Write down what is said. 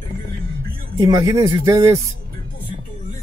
Imagínense ustedes.